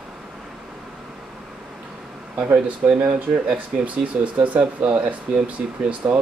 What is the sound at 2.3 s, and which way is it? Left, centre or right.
Speech, right.